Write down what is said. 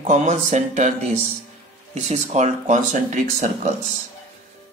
Common center, this is called concentric circles.